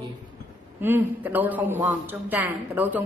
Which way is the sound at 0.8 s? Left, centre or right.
Centre.